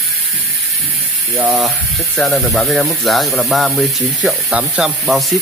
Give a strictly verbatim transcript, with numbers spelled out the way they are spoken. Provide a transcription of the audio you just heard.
Thì uh, chiếc xe này được bán với em mức giá chỉ còn là ba mươi chín triệu tám trăm, bao ship.